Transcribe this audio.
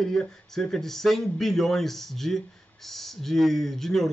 Cerca de 100 bilhões de neurônios.